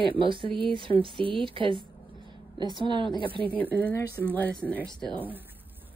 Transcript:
Most of these from seed because this one I don't think I put anything in. And then there's some lettuce in there still.